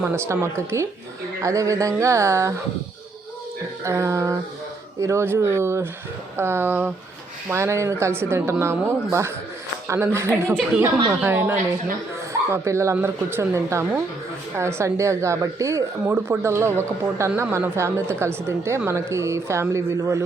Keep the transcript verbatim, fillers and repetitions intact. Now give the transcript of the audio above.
మన స్టమక్కి. అదేవిధంగా ఈరోజు మా ఆయన నేను కలిసి తింటున్నాము. బా అన్నం తినేటప్పుడు మా ఆయన, నేను, మా పిల్లలందరూ కూర్చొని తింటాము. సండే కాబట్టి మూడు పూటల్లో ఒక పూట అన్నా మనం ఫ్యామిలీతో కలిసి తింటే మనకి ఫ్యామిలీ విలువలు.